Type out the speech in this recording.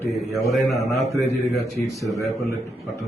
ఎవరైనా అనాథరైజ్డ్గా చీట్స్ రేపల్లె పట్టణం.